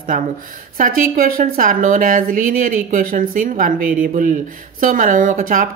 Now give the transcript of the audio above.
Such equations are known as linear equations in one variable. So మనం ఒక chapter.